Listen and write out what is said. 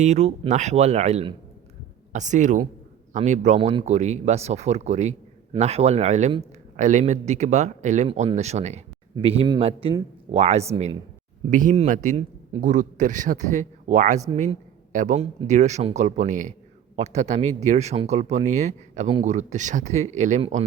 আসিরু নাহওয়াল ইলম, আসিরু আমি ভ্রমণ করি বা সফর করি, নাহওয়াল ইলম এলেমের দিকে বা এলেম অন্বেষণে, বিহিম্মাতিন ওয়া আজমিন, বিহিম্মাতিন গুরুত্বের সাথে, ওয়া আজমিন এবং দৃঢ় সংকল্প নিয়ে, অর্থাৎ আমি দৃঢ় সংকল্প নিয়ে এবং গুরুত্বের সাথে এলেম।